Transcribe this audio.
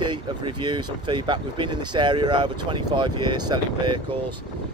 Of reviews and feedback. We've been in this area over 25 years selling vehicles.